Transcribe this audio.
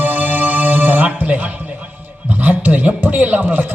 இந்த நாட்டிலே எப்படி எல்லாம் நடக்க.